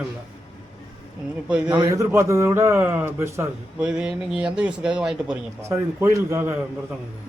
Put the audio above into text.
இல்லை. இப்போ இது நாங்கள் எதிர்பார்த்ததை விட பெஸ்ட்டாக இருக்குது. இப்போ இது நீங்கள் எந்த யூஸுக்காக வாங்கிட்டு போகிறீங்கப்பா? சார், இது கோயிலுக்காக மிருதங்கம்.